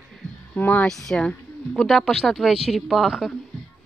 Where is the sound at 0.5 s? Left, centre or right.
Left.